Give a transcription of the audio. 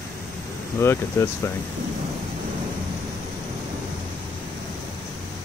Look at this thing.